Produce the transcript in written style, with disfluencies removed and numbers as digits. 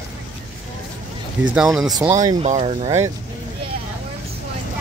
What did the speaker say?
He's down in the swine barn, right? Yeah, we're in the swine.